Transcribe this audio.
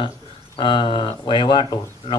ವಹಿವಾಟು.